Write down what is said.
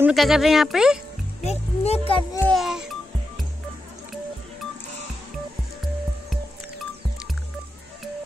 हम क्या कर रहे हैं यहाँ पे? पिकनिक कर रहे हैं।